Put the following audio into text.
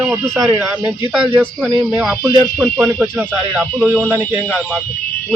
వద్దు సార్. ఇక్కడ మేము జీతాలు చేసుకొని మేము అప్పులు చేసుకొని పోనీకి వచ్చినాం సార్. ఇక్కడ అప్పులు ఉండడానికి ఏం కాదు మాకు.